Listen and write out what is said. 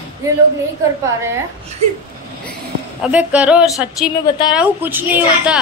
ये लोग नहीं कर पा रहे हैं। अबे करो, सच्ची में बता रहा हूँ, कुछ नहीं होता।